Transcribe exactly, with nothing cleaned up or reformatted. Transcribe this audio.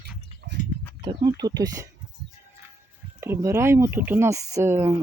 Так, ну тут ось прибираємо. Тут у нас.